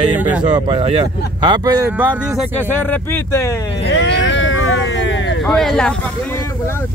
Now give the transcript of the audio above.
Ahí empezó para allá. Ah, pues el bar dice que se repite. Vuela.